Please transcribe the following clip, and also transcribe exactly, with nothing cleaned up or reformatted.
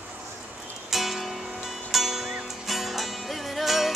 I'm living a